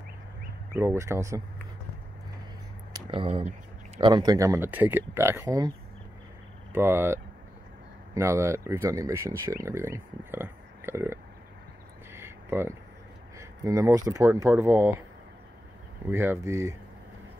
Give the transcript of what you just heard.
Good old Wisconsin. I don't think I'm going to take it back home, but now that we've done the emissions shit and everything, we gotta do it. But then the most important part of all, we have the